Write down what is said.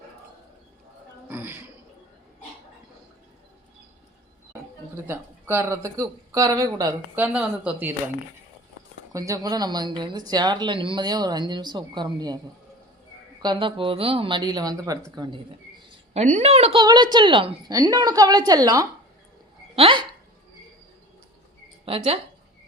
இப்படி தான் உட்கார்றதுக்கு உட்காரவே கூடாது. உட்கார்ந்தா வந்து தொத்திடுவாங்க. கொஞ்சம் கூட நம்ம இங்கே வந்து சேரில் நிம்மதியாக ஒரு 5 நிமிஷம் உட்கார முடியாது. உட்கார்ந்தா போதும், மடியில் வந்து படுத்துக்க வேண்டியது. என்ன உனக்கு அவ்வளோ செல்லம்? என்ன உனக்கு அவ்வளோ செல்லம்? ஆ ராஜா?